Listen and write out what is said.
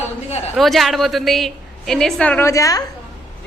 రోజా ఆడబోతుంది. ఎన్ని ఇస్తారు రోజా?